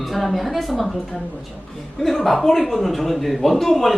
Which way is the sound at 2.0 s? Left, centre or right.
Centre.